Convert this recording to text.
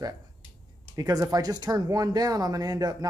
Because if I just turn one down, I'm going to end up not